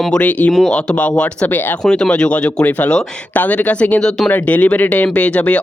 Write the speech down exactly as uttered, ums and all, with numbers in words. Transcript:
নম্বরে ইমো অথবা হোয়াটসঅ্যাপে এখনই তোমরা যোগাযোগ করে ফেলো। তাদের কাছে কিন্তু তোমরা ডেলিভারি টাইম পেয়ে যাবে।